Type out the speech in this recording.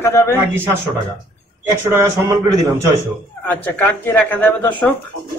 যাবে? কাগজি 700 টাকা, 100 টাকা সম্মান করে দিলাম 600। আচ্ছা, কাগজি রাখা যাবে দর্শক।